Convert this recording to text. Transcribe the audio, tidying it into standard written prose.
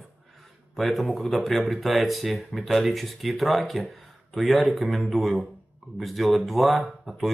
Поэтому, когда приобретаете металлические траки, то я рекомендую как бы сделать два, а то